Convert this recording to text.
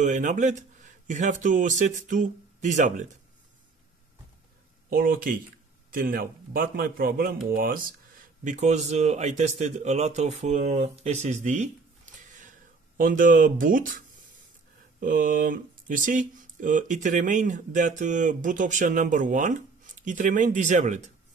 Enabled, you have to set to disabled. All okay till now. But my problem was because I tested a lot of SSD on the boot. You see, it remained that boot option number 1, it remained disabled.